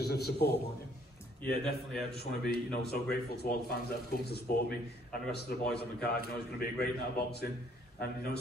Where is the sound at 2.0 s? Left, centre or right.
Left.